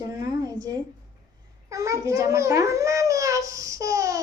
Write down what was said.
জন্য এই যে জামাটা। নিয়ে আসছে।